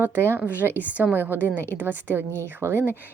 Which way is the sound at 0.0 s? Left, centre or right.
Right.